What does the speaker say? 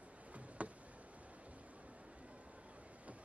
(no speech)